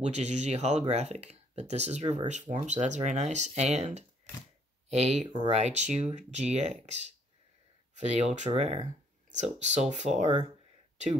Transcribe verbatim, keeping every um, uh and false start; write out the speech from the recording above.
Which is usually a holographic, but this is reverse form, so that's very nice. And a Raichu G X for the ultra rare. So, so far, two.